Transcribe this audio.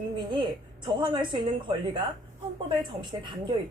국민이 저항할 수 있는 권리가 헌법의 정신에 담겨 있다.